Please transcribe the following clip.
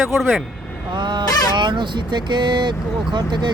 করবেন? বারাণসী থেকে ওখান থেকে।